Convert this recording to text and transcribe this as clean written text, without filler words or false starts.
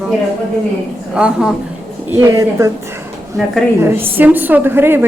Іра, подиви, Ага. І этот, накрию. 700 гривень.